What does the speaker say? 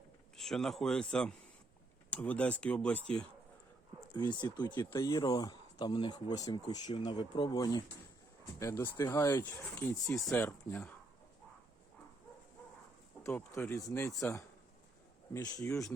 Що знаходиться в Одеській області в інституті Таїрова, там у них 8 кущів на випробуванні, достигають в кінці серпня. Тобто різниця між южним.